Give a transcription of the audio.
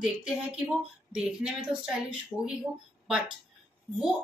देखते हैं कि वो देखने में तो स्टाइलिश हो ही हो, बट वो।